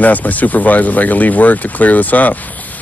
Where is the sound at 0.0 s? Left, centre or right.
Left.